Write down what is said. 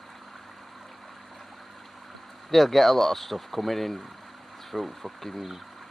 They'll get a lot of stuff coming in through fucking.